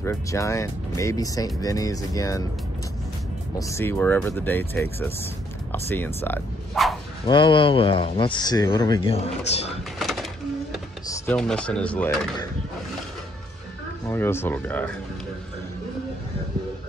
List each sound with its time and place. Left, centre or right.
0.0 s speech: centre
3.5 s speech: centre
7.2 s speech: centre
9.9 s bird: centre
11.1 s speech: centre
14.0 s speech: centre